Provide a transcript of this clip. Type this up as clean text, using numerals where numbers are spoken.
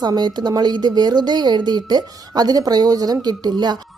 സമയത്ത് നമ്മൾ ഇത് വെറുതെ എഴുതിയിട്ട് അതിന് പ്രയോജനം കിട്ടില്ല.